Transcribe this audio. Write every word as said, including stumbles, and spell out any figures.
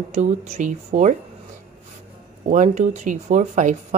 two, three, four, one, two, three, four, five.